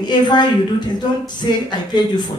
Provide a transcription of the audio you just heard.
Whenever you do things, don't say, "I paid you for."